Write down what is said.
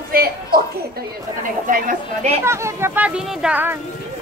影 OK ということでございますので。 Bakit ka pa dinidaan?